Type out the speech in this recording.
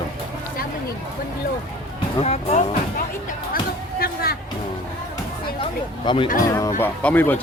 60.000 1 kilo. 어? Không ra. 30 번.